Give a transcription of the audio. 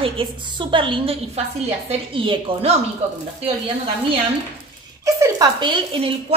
Que es súper lindo y fácil de hacer y económico, que me lo estoy olvidando también, es el papel en el cual